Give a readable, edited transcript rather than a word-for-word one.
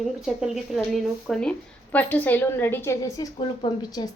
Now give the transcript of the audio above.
చెత్తలు గిత్తలు అన్నీ నూక్కొని first శైలుని ready చేసేసి స్కూల్కి పంపించేస్తాను.